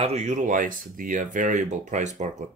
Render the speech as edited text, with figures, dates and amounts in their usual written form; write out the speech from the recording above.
How to utilize the variable price barcode.